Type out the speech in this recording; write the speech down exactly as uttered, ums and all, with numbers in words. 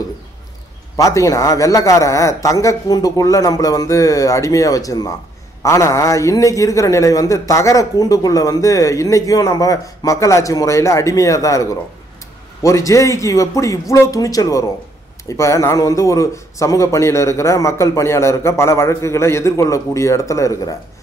பார்த்தீங்கன்னா வெள்ளைக்காரன் தங்க கூண்டுக்குள்ளே நம்மளை வந்து அடிமையாக வச்சுருந்தான். ஆனால் இன்றைக்கி இருக்கிற நிலை வந்து தகர கூண்டுக்குள்ளே வந்து இன்றைக்கும் நம்ம மக்களாட்சி முறையில் அடிமையாக தான் இருக்கிறோம். ஒரு ஜேஇக்கு எப்படி இவ்வளோ துணிச்சல் வரும்? இப்போ நான் வந்து ஒரு சமூக பணியில் இருக்கிற, மக்கள் பணியாளர் இருக்க, பல வழக்குகளை எதிர்கொள்ளக்கூடிய இடத்துல இருக்கிறேன்.